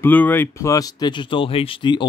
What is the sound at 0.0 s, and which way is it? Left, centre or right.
Speech, centre.